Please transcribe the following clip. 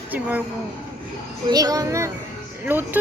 찍지 말고. 이거는 로투.